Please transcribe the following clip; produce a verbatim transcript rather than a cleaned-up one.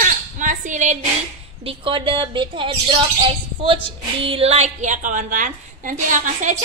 Masih ready di kode Bit Head Drop X Fuch di like ya kawan Ran. Nanti akan saya